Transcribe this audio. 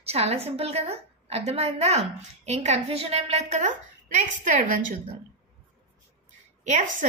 చాలా సింపుల్ కదా, అర్థమైందా? ఏం కన్ఫ్యూజన్ ఏం లేదు కదా. Next third one చూద్దాం. ఎఫ్.